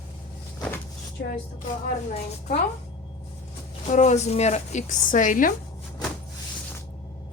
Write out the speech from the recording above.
Ще ось така гарненька. Розмір XL.